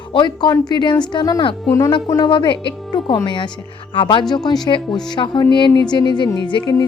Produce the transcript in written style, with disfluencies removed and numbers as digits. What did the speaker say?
ওই কনফিডেন্সটা না না কোনো না কোনোভাবে একটু কমে আসে। আবার যখন সে উৎসাহ নিয়ে নিজে নিজে নিজেকে।